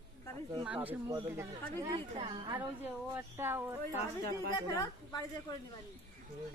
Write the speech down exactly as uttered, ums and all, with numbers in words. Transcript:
মানুষের মুখ দেখা যাচ্ছে। আর ওই যে ও একটা ও একটা। বাড়ি যেয়ে করে নিবানি।